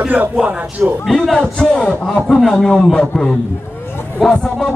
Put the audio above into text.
Bila kuwa na choo. Bila choo hakuna nyumba kweli, kwa sababu.